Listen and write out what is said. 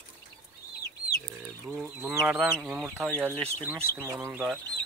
Bunlardan yumurta yerleştirmiştim. Onun da